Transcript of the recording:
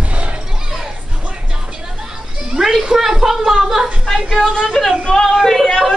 Ready, Grandpa, Mama? I'm curled up in a ball right now.